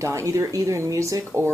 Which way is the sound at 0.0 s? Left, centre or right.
Right.